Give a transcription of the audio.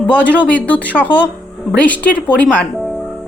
বজ্রবিদ্যুৎ সহ বৃষ্টির পরিমাণ।